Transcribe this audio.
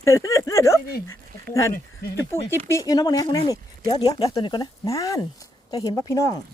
นี่ นั่น จุปุจิปิอยู่เนาะบางแน่ข้างในนี่ เดี๋ยว เดี๋ยว เดี๋ยว ตัวนี้ก่อนนะ นั่น เจ้าเห็นป่ะพี่น้อง